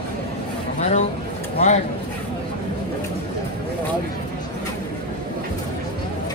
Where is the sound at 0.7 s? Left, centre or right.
Left.